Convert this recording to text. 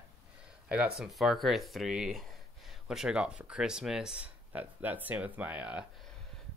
I got some Far Cry 3, which I got for Christmas. That's same with my